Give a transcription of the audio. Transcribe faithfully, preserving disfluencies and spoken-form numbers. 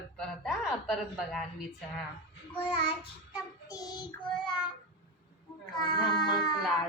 परत हा, परत बघा अन्वीचा हा. गुळाची तपती गुळा. धमकला.